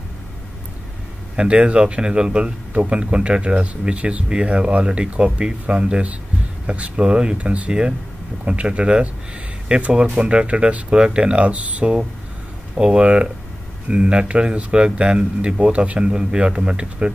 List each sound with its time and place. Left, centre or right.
1.3 s speech: centre